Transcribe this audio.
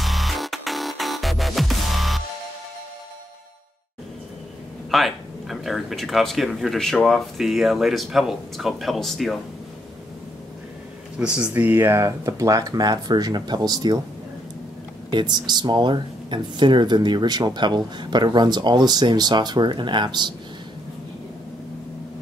Hi, I'm Eric Migicovsky, and I'm here to show off the latest Pebble. It's called Pebble Steel. This is the black matte version of Pebble Steel. It's smaller and thinner than the original Pebble, but it runs all the same software and apps.